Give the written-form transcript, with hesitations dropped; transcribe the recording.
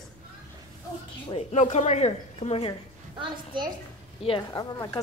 Okay. Wait, no, come right here. Come right here. On the stairs? Yeah, I'm on my cousin.